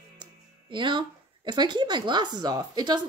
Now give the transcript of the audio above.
You know, if I keep my glasses off, it doesn't